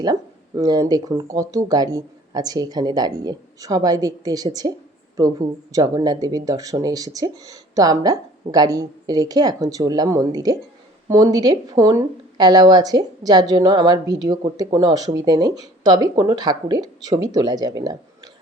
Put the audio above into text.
দেখুন কত গাড়ি আছে এখানে দাঁড়িয়ে, সবাই দেখতে এসেছে, প্রভু জগন্নাথ দেবের দর্শনে এসেছে। তো আমরা গাড়ি রেখে এখন চললাম মন্দিরে। মন্দিরে ফোন অ্যালাউ আছে, যার জন্য আমার ভিডিও করতে কোনো অসুবিধে নেই, তবে কোনো ঠাকুরের ছবি তোলা যাবে না।